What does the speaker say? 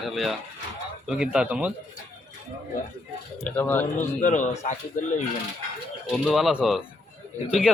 তুমি কিনতা তরমুজ? এটা বন্ধু ভালো আছো তুই?